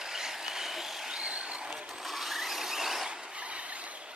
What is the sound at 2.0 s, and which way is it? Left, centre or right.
Vehicle, centre.